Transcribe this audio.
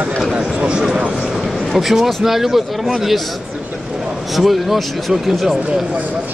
В общем, у вас на любой карман есть свой нож и свой кинжал, да.